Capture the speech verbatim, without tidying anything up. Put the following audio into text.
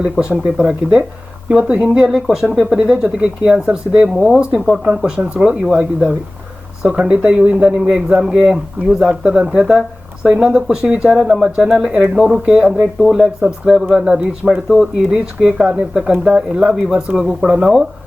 Question paper ಹಾಕಿದ್ದೆ. ಇವತ್ತು ಹಿಂದಿಯಲ್ಲಿ ಕ್ವಶನ್ ಪೇಪರ್ ಇದೆ, ಜೊತೆಗೆ ಕೀ ಆನ್ಸರ್ಸ್ ಇದೆ. ಮೋಸ್ಟ್ ಇಂಪಾರ್ಟೆಂಟ್ ಕ್ವಶನ್ಸ್ಗಳು ಇವು ಆಗಿದ್ದಾವೆ. ಸೊ ಖಂಡಿತ ಇವಿಂದ ನಿಮಗೆ ಎಕ್ಸಾಮ್ಗೆ ಯೂಸ್ ಆಗ್ತದೆ ಅಂತ ಹೇಳ್ತಾ, ಸೊ ಇನ್ನೊಂದು ಖುಷಿ ವಿಚಾರ, ನಮ್ಮ ಚಾನಲ್ ಎರಡು ನೂರು ಕೆ ಅಂದರೆ ಟೂ ಲ್ಯಾಕ್ ಸಬ್ಸ್ಕ್ರೈಬ್ಗಳನ್ನು ರೀಚ್ ಮಾಡಿತು. ಈ ರೀಚ್ಗೆ ಕಾರಣ ಇರ್ತಕ್ಕಂಥ ಎಲ್ಲ ವ್ಯೂವರ್ಸ್ಗಳಿಗೂ ಕೂಡ ನಾವು.